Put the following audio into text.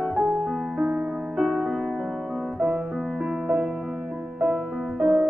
(no speech)